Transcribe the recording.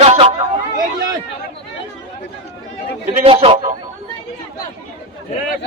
আসো, এদিকে আসো।